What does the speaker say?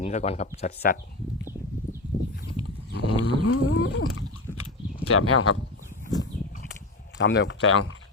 ซะก่อนครับสัดๆ แซ่บแห้งครับ ตามเดือแตง